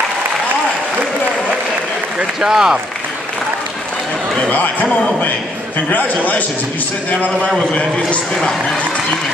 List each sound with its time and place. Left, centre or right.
2.1 s speech: centre
4.4 s a man's voice: left
8.4 s speech: centre